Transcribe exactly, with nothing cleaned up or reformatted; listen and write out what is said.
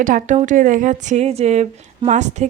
ঢাকনা উঠিয়ে দেখাচ্ছি যে মাছ থেকে।